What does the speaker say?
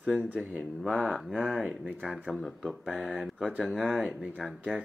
ซึ่งจะเห็นว่าง่ายในการกำหนดตัวแปรก็จะง่ายในการแก้